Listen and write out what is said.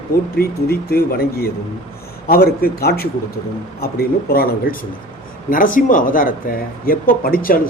போற்றி துதித்து வணங்கியதும் அவருக்கு காட்சி கொடுத்ததும் அப்படின்னு புராணங்கள் சொல்லுது. நரசிம்ம அவதாரத்தை எப்போ படித்தாலும்